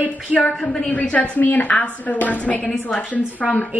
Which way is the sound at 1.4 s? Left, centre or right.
Left.